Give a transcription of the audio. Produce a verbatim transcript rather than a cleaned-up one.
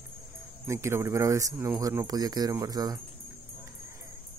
De que la primera vez la mujer no podía quedar embarazada.